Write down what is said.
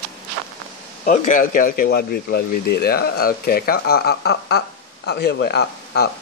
Okay. 1 minute, 1 minute, yeah. Okay, come up, up, up, up, up here, boy, up, up.